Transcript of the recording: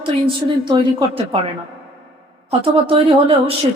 Insulin তৈরি করতে পারে না, অথবা তৈরি হলেও সে।